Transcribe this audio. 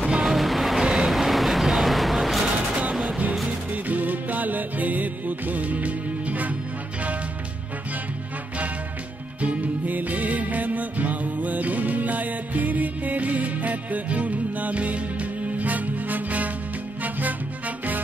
මව්බිමේ හිමි ගව්වනාකම දිවි පිදූ කල ඒ පුතුන්. තුන්හෙලේ හැම මව්වරුන් ලය කිරි එරි ඇත උන් නමින්.